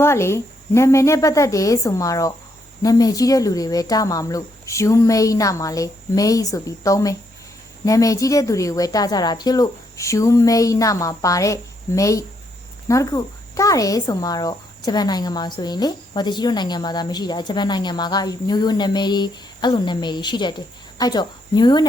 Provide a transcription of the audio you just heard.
ကလေနာမည်နဲ့ပတ်သက်တယ်ဆိုမှတော့နာမည်ကြီးတဲ့လူတွေပဲတမှာမလို့ ယူမေနာမှာလေမေဆိုပြီးသုံးမယ်နာမည်ကြီးတဲ့သူတွေပဲတကြတာဖြစ်လို့ ယူမေနာမှာပါတဲ့မေ။နောက်တစ်ခုတတယ်ဆိုမှတော့ဂျပန်နိုင်ငံမှာဆိုရင်လေဝတရှိတို့နိုင်ငံမှာသာမရှိတာဂျပန်နိုင်ငံမှာကမျိုးရိုးနာမည်တွေအဲ့လိုနာမည်တွေရှိတတ်တယ်အဲ့တော့မျိုးရိုး။